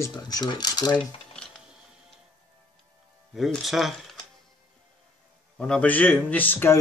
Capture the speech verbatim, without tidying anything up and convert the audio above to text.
But I'm sure it explains. Router. And I presume this goes.